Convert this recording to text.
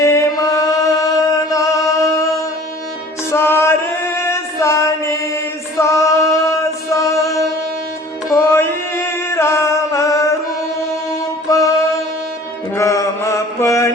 मना सारे सानी सा सा होई राम रूप गम.